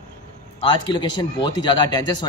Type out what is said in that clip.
आज की लोकेशन बहुत ही ज़्यादा डेंजरस।